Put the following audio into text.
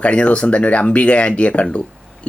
കഴിഞ്ഞ ദിവസം തന്നെ ഒരു അംബിക ആൻറ്റിയെ കണ്ടു.